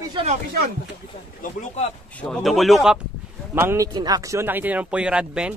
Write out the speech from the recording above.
Vision, oh, vision. Double hook up. Double hook up. Mangnik in action. Nakita niyo po yung Radben.